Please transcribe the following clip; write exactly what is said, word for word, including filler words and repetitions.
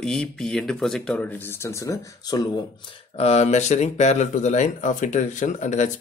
E P end ப்ரொஜெக்டரோட டிஸ்டன்ஸ்னு சொல்லுவோம். Measuring parallel to the line of intersection and H.